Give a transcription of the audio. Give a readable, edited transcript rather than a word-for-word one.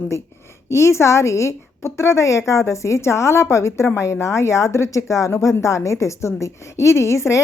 ఈసారి పుత్రద ఏకాదశి చాలా పవిత్రమైన యాదృచ్ఛిక అనుబంధాన్ని తెస్తుంది. ఇది.